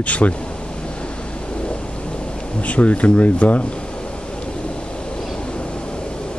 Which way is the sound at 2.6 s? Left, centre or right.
Left.